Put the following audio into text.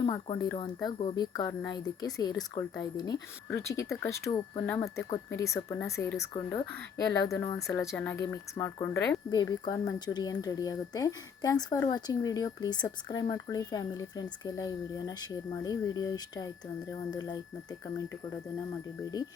ಮಾಡ್ಕೊಂಡಿರುವಂಥ ಗೋಬಿ ಕಾರ್ನ ಇದಕ್ಕೆ ಸೇರಿಸ್ಕೊಳ್ತಾ ಇದ್ದೀನಿ. ರುಚಿಗೆ ತಕ್ಕಷ್ಟು ಉಪ್ಪನ್ನು ಮತ್ತು ಕೊತ್ತಂಬರಿ ಸೊಪ್ಪನ್ನು ಸೇರಿಸ್ಕೊಂಡು ಎಲ್ಲದನ್ನು ಒಂದ್ಸಲ ಚೆನ್ನಾಗಿ ಮಿಕ್ಸ್ ಮಾಡಿಕೊಂಡ್ರೆ baby corn manchurian ready ಆಗುತ್ತೆ. Thanks for watching video. Please subscribe ಮಾಡ್ಕೊಳ್ಳಿ. ಫ್ಯಾಮಿಲಿ ಫ್ರೆಂಡ್ಸ್ಗೆಲ್ಲ ಈ ವಿಡಿಯೋನ ಶೇರ್ ಮಾಡಿ. ವಿಡಿಯೋ ಇಷ್ಟ ಆಯಿತು ಅಂದರೆ ಒಂದು ಲೈಕ್ ಮತ್ತು ಕಮೆಂಟ್ ಕೊಡೋದನ್ನು ಮರಿಬೇಡಿ.